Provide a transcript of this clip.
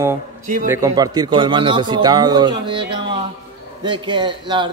Sí, de compartir con el más necesitado. De que la